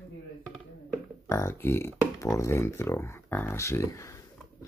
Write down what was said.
Aquí por dentro, así.